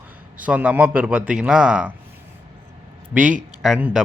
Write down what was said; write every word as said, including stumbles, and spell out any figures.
So அந்த அம்மா பேர் பார்த்தீங்கன்னா பி அண்ட்.